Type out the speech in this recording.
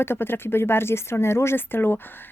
To potrafi być bardziej w stronę róży, stylu.